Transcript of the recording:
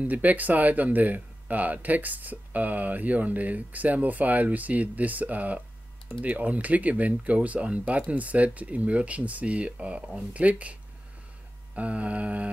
The backside on the text here on the XAML file, we see this the onClick event goes on button set emergency on click.